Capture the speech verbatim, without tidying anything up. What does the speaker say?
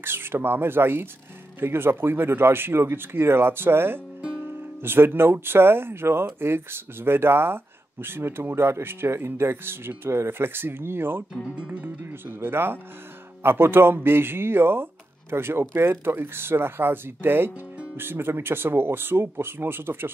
X, už to máme zajíc, teď ho zapojíme do další logické relace, zvednout se, že jo, X zvedá, musíme tomu dát ještě index, že to je reflexivní, jo, du, du, du, du, du, že se zvedá, a potom běží, jo, takže opět to X se nachází teď, musíme to mít časovou osu, posunulo se to v časové.